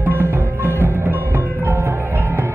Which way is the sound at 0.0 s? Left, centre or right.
Right.